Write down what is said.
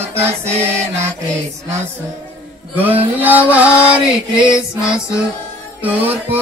సేన Christmas, గొల్లవారి Christmas, తూర్పు.